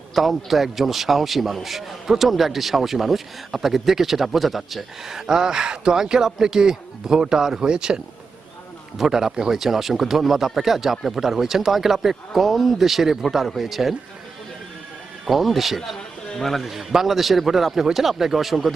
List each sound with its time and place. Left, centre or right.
0.1 s a man's voice: centre
15.3 s speech: centre
16.3 s a man's voice: centre
16.6 s a man's voice: centre